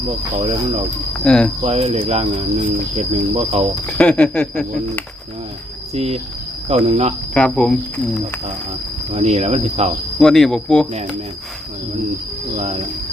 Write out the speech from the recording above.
บ่เขาแล้วมันออก เออ ปล่อยเลขล่างอ่ะ171บ่เขาบน491เนาะ ครับผม บ่เขาอ่ะวันนี้แหล้วมันสิเข้า งวดนี้บ่ปู แม่นแม่นมันว่าละ